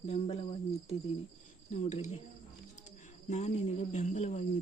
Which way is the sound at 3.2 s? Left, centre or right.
Left.